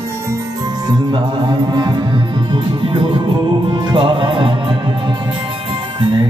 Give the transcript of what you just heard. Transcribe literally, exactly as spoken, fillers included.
すまよか。